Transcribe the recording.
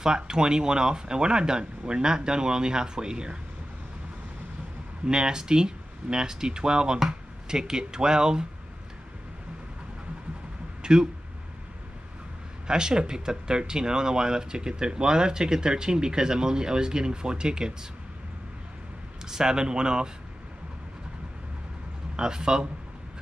Flat 20, one off, and we're not done. We're not done. We're only halfway here. Nasty. Nasty 12 on ticket 12. 2. I should have picked up 13. I don't know why I left ticket 13. Well, I left ticket 13 because I was getting 4 tickets. 7, 1 off. A 4.